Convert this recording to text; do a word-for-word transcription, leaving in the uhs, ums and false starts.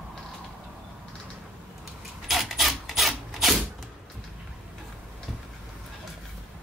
(no speech)